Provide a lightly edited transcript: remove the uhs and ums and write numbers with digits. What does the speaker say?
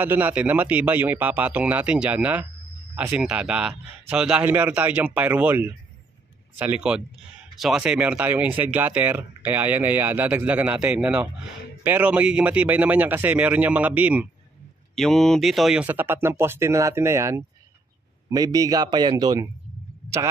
Natin na matibay yung ipapatong natin dyan na asintada. So dahil meron tayo dyan firewall sa likod. So kasi meron tayong inside gutter, kaya yan ay dadagdagan natin, ano. Pero magiging matibay naman yan kasi meron niyang mga beam. Yung dito, yung sa tapat ng poste na natin na yan, may biga pa yan doon. Tsaka